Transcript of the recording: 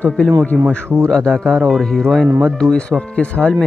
तो फिल्मों की मशहूर अदाकारा और हीरोइन मद्दू इस वक्त किस हाल में।